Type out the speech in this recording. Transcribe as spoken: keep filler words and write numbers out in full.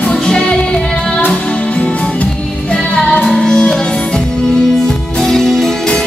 Кучеря.